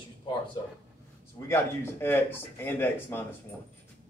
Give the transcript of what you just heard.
Use parts of it. So we got to use x and x minus 1.